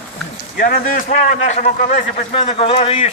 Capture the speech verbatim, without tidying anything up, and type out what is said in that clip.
Я надаю слово нашому колезі, письменнику Владу.